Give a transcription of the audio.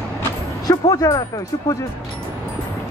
슈포즈 하나 할까요? 슈포즈.